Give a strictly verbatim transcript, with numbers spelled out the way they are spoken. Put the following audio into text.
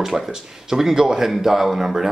Works like this. So we can go ahead and dial a number now.